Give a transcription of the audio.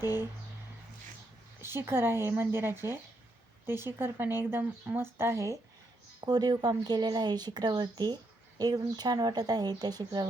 ते शिखर आहे मंदिराचे. ते शिखर पण एकदम मस्त आहे. कोरीव काम केलेलं आहे शिखरावरती. एकदम छान वाटत आहे त्या शिखरावर.